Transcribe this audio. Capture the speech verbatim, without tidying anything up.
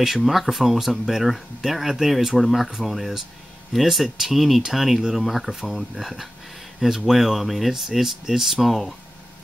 Your microphone with something better. That right there is where the microphone is, and it's a teeny tiny little microphone as well. I mean, it's it's it's small.